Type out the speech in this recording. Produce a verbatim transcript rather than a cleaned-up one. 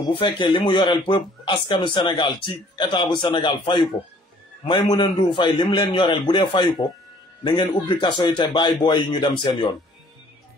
Bu fekkee li mu yoreel peuple askanu Sénégal ci état bu Sénégal fayu ko, Maïmouna Ndour Faye li mu leen yoreel bu dee fayu ko, na ngeen ubbi kaso yi te bàyyi booy yi ñu dem seen yoon.